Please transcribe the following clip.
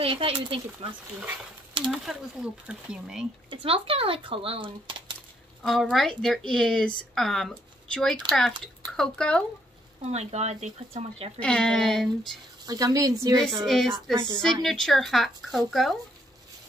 I thought you would think it's musky. No, I thought it was a little perfumey. It smells kind of like cologne. All right, there is Joycraft Cocoa. Oh my god, they put so much effort into that. Like, I'm being serious. This is the signature hot cocoa.